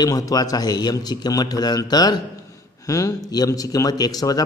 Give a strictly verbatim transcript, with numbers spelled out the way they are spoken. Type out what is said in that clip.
महत्त्वाचं आहे. यमची किंमत ठेवल्यानंतर यमची किंमत एक्स वजा.